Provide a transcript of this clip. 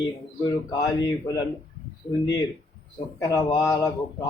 ఈ ముగ్గురు ఖలీఫులను సున్నీలు శుక్రవారపు.